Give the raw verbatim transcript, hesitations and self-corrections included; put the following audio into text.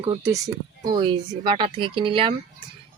করতেছি। ওই যে বাটা থেকে কিনিলাম।